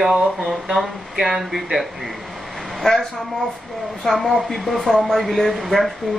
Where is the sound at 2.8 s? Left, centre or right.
Centre.